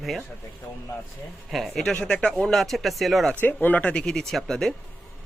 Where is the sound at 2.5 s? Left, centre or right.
Centre.